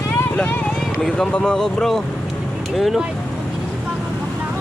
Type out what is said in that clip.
Wala, may gagamba mga kobra oh. Ayun oh.